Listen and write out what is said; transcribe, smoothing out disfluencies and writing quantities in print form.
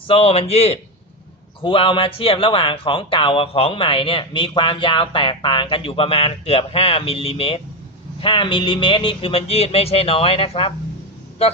โซ่มันยืด ครูเอามาเทียบระหว่างของเก่ากับของใหม่เนี่ยมีความยาวแตกต่างกันอยู่ประมาณเกือบ5มิลลิเมตร5มิลลิเมตรนี่คือมันยืดไม่ใช่น้อยนะครับ ก็